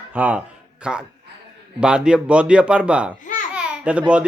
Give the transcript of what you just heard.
হ্যাঁ, বা দিয়ে ব দিয়ে পারবা? হ্যাঁ। তাতে ব।